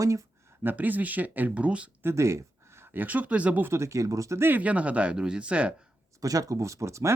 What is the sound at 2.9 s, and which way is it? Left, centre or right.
Speech, right.